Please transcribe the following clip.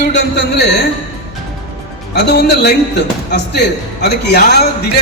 ಅಂತಂದ್ರೆ ಅದು ಒಂದು ಲೆಂಗ್ತ್ ಅಷ್ಟೇ. ಅದಕ್ಕೆ ಯಾವ.